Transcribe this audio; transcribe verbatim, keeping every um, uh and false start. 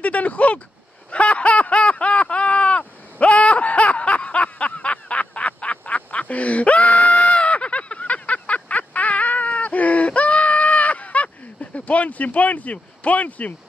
It and hook! Point him, point him, point him.